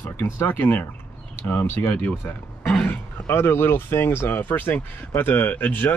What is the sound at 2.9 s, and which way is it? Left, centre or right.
Speech, left.